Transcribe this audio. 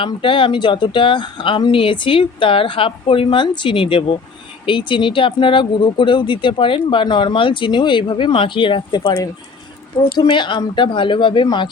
আমটায় আমি যতটা আম নিয়েছি তার হাফ পরিমাণ চিনি দেব। এই চিনিটা আপনারা গুঁড়ো করেও দিতে পারেন বা নর্মাল চিনিও এইভাবে মাখিয়ে রাখতে পারেন। প্রথমে আমটা ভালোভাবে মাখিয়ে।